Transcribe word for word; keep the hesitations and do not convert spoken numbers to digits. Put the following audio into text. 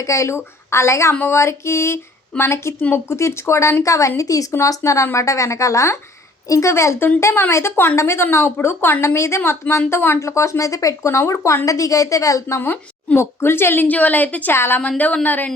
కాయలు అలాగే అమ్మవారికి మనకి మొక్కు తీర్చుకోవడానికి అవన్నీ తీసుకుని వస్తున్నారు అనమాట వెనకాల. ఇంకా వెళ్తుంటే మనమైతే కొండ మీద ఉన్నాం. ఇప్పుడు కొండ మీదే మొత్తం అంతా వంటల కోసం అయితే పెట్టుకున్నాము. ఇప్పుడు కొండ దిగి అయితే వెళ్తున్నాము. మొక్కులు చెల్లించే వాళ్ళు అయితే చాలా మందే ఉన్నారండి.